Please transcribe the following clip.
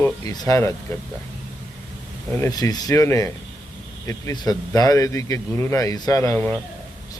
ઈશારા જ કરતા અને શિષ્યોને એટલી શ્રદ્ધા રહેતી કે ગુરુના ઈશારામાં.